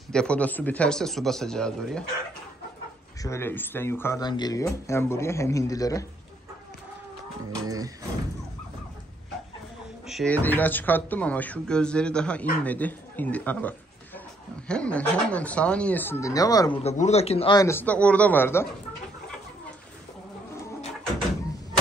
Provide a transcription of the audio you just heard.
Depoda su biterse su basacağız oraya. Şöyle üstten yukarıdan geliyor. Hem buraya hem hindilere. Şeye de ilaç kattım ama şu gözleri daha inmedi. Hindi. Aha bak. Hemen hemen saniyesinde ne var burada? Buradakinin aynısı da orada var da.